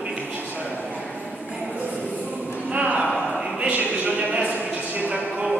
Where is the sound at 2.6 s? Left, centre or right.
Right.